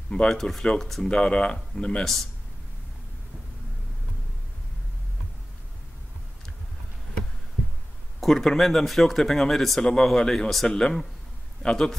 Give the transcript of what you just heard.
Mbajtur flokët të ndara në mes. Kur përmenden flokët e pejgamberit sallallahu alaihi wasallam, a do të.